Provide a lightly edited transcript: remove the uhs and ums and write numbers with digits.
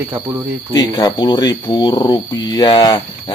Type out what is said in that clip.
30.000. Rp30.000.